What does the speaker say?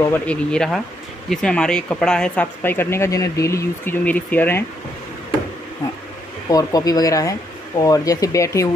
Drawer एक ये रहा जिसमें हमारे एक कपड़ा है साफ़ सफाई करने का, जिन्हें डेली यूज़ की जो मेरी फेयर हैं, हाँ, और कॉपी वगैरह है। और जैसे बैठे हुए।